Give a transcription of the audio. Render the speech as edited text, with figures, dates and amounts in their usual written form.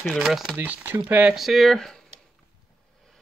Through the rest of these two packs here.